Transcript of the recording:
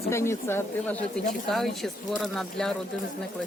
Ініціатива «Жити чекаючи» створена для родин зниклих.